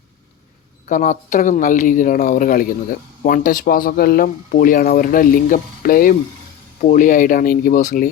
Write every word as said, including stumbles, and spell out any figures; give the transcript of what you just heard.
കാരണം അത്രയ്ക്ക് നല്ല രീതിയിലാണ് അവർ കളിക്കുന്നത്. വൺ ടച്ച് പാസ്സൊക്കെ എല്ലാം പൊളിയാണ്. അവരുടെ ലിങ്ക് പ്ലേയും പൊളിയായിട്ടാണ് എനിക്ക് പേഴ്സണലി.